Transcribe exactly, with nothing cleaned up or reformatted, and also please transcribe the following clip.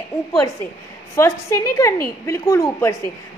ऊपर से, फर्स्ट से नहीं करनी, बिल्कुल ऊपर से।